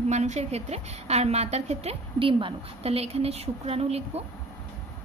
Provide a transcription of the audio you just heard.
মানুষের ক্ষেত্রে, আর মাতার ক্ষেত্রে ডিম্বাণু। তাহলে এখানে শুক্রাণু লিখব।